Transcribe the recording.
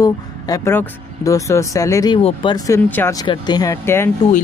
Approx. दोस्तों salary वो पर फिल्म चार्ज करते हैं 10 to